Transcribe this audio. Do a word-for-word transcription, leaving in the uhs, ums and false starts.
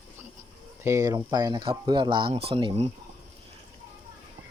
เทลงไปนะครับ เพื่อล้างสนิม